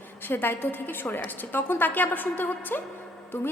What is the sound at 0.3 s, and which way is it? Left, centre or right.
A woman's voice, left.